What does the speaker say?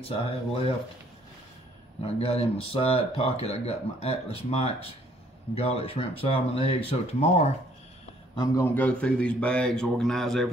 I have left. And I got in my side pocket, I got my Atlas Mike's garlic shrimp salmon eggs. So tomorrow I'm gonna go through these bags, organize everything.